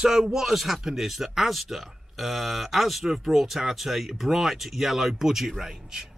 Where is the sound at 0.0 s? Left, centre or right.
Centre.